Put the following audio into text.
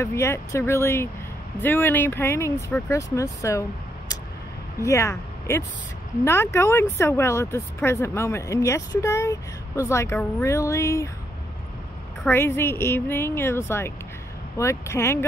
Have yet to really do any paintings for Christmas, so yeah, it's not going so well at this present moment. And yesterday was like a really crazy evening. It was like, what can go